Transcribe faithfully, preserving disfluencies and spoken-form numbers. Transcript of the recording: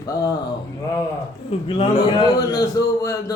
Farm. वा वा. गुलाम. लोभो नसो.